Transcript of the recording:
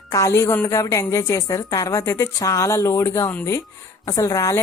ఖాళీగా ఉంది కాబట్టి ఎంజాయ్ చేశారు. తర్వాత అయితే చాలా లోడ్గా ఉంది, అసలు.